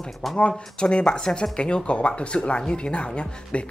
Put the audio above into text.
Phải quá ngon. Cho nên bạn xem xét cái nhu cầu của bạn thực sự là như thế nào nhá, để.